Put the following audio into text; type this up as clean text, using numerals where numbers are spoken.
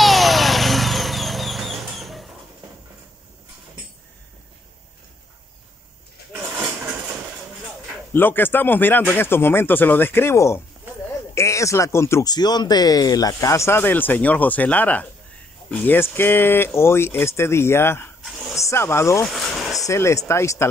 Lo que estamos mirando en estos momentos, se lo describo, es la construcción de la casa del señor José Lara. Y es que hoy, este día, sábado, se le está instalando.